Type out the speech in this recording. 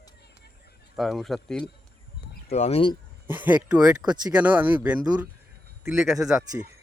তারামশার তিল। তো আমি একটু ওয়েট করছি কেন, আমি বেন্দুর তিলের কাছে যাচ্ছি।